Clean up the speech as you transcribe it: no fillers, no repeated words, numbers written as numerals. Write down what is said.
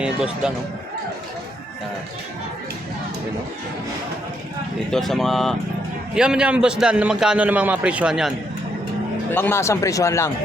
Boss Dan, no? Yan. Yun, no? Dito sa mga... Yan, Boss Dan, magkano naman mga presyohan yan? Pangmasang presyohan lang.